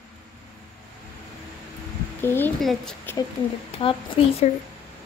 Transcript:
Okay, let's check in the top freezer.